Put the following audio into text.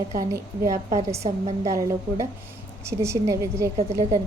కానీ వ్యాపార సంబంధాలలో కూడా చిన్న చిన్న వ్యతిరేకతలు.